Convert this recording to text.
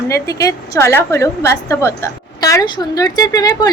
সামনের দিকে চলা হলো বাস্তবতা। কারো সৌন্দর্যের প্রেমে পড়লে।